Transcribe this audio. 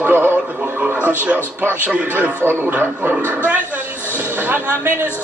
God, and she has passionately followed her God. Presence and her ministry.